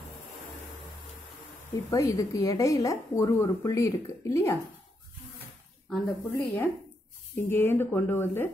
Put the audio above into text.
இப்போ இதுக்கு இடையில ஒரு ஒரு புள்ளி இருக்குது இல்லையா, அந்த புள்ளியை இங்கேருந்து கொண்டு வந்து.